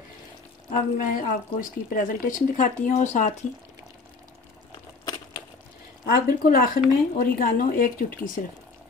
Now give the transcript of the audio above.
अब मैं आपको इसकी प्रेजेंटेशन दिखाती हूँ और साथ ही आप बिल्कुल आखिर में ओरिगानो एक चुटकी सिर्फ।